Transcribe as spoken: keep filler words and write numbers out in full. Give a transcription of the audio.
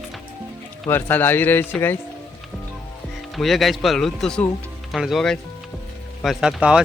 વરસાદ આવી રહ્યો છે ગાઈસ. હું એ ગાઈસ પલળું જ તો શું, પણ જો ગાઈસ, વરસાદ તો આવે.